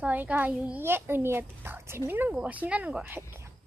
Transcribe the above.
저희가 유이의 은희에게 더 재밌는 거와 신나는 걸 할게요.